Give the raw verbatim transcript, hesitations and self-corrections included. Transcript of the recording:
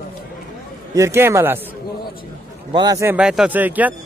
Erkak bolasi. Bolasi ham baytalcha ekan.